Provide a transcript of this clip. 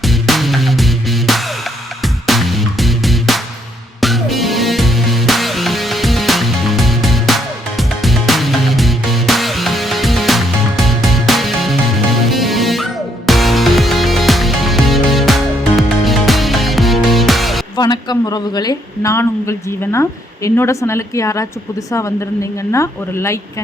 வணக்கம் உறவுகளே, நான் உங்கள் ஜீவனா. என்னோட சேனலுக்கு யாராச்சும் புதுசாக வந்திருந்தீங்கன்னா ஒரு லைக்.